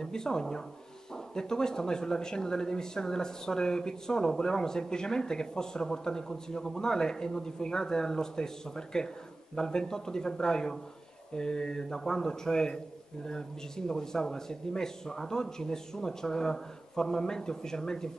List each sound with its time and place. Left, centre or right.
0.0 s speech: centre